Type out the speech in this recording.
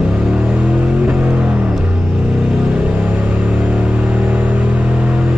(no speech)